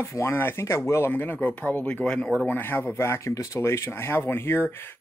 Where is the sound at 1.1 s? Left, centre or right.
Left.